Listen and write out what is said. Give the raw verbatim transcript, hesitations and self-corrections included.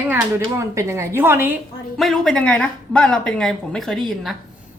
งานดูดิว่ามันเป็นยังไง ยี่ห้อนี้ไม่รู้เป็นยังไงนะ บ้านเราเป็นยังไงผมไม่เคยได้ยินนะ